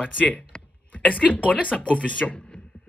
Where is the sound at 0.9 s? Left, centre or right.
Left.